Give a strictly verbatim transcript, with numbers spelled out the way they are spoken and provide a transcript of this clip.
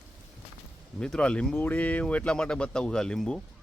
મિત્રો, આ લીંબુડી હું એટલા માટે બતાવું છું આ લીંબુ.